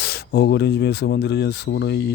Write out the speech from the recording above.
Organism에서 만들어진 수분의.